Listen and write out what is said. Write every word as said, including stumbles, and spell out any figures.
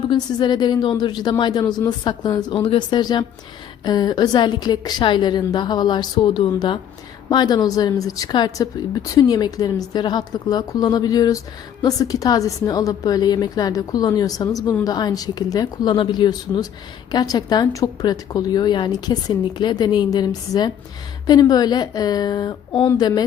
Bugün sizlere derin dondurucuda maydanozu nasıl saklanır onu göstereceğim. Ee, özellikle kış aylarında havalar soğuduğunda maydanozlarımızı çıkartıp bütün yemeklerimizde rahatlıkla kullanabiliyoruz. Nasıl ki tazesini alıp böyle yemeklerde kullanıyorsanız bunu da aynı şekilde kullanabiliyorsunuz. Gerçekten çok pratik oluyor. Yani kesinlikle deneyin derim size. Benim böyle e, on demet